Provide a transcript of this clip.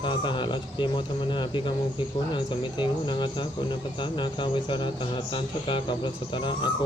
saha rājubhi, modamānā abhikkāmuṃ bhikkhūnaṃ samitiṃ vanaṃ. Athāgū nābhasā nāgā vesālā sahatacchakā, kambalassatarā āgū